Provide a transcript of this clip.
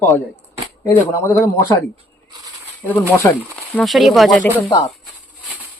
পাওয়া যায়। এই দেখুন আমাদের ঘরে মশারি, এই দেখুন মশারি। মশারিও পাওয়া যায় দেখুন। তাঁত।